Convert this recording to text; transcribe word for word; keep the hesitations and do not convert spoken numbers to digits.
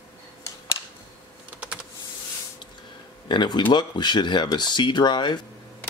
And if we look, we should have a C drive.